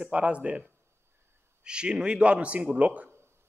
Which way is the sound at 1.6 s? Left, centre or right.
Centre.